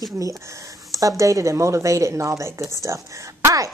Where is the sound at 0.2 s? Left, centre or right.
Right.